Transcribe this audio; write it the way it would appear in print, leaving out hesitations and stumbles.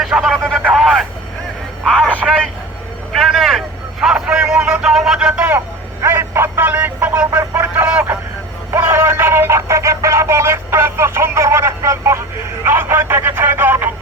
আদালতে যেতে হয়। আর সেই ট্রেনে সাশ্রয়ী মূল্য যাওয়া যেত। এই পদ্মা লিংক প্রকল্পের পরিচালক 15 নভেম্বর থেকে বেনাপোল এক্সপ্রেস ও সুন্দরবন এক্সপ্রেস রাজবাড়ী থেকে ছেড়ে দেওয়ার।